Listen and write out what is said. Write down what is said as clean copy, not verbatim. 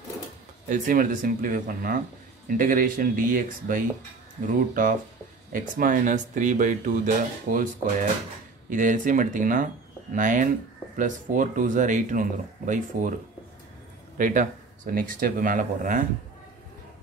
LCM எடுத்து simplify பண்ணால் integration dx by root of x minus 3 by 2 the whole square. இதை LCM எடுத்திங்கன்னா 9 plus 4 2 are 8னு வந்துடும், by 4, ரைட்டா? So next step மேலே போடுறேன்.